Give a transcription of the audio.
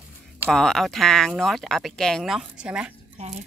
ขอเอาทางเนาะจะเอาไปแกงเนาะใช่ไหม ใช่